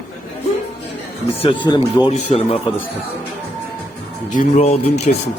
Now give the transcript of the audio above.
Bir şey söyleyeyim mi? Doğru söyleyeyim arkadaşlar. Cimri olduğum kesin.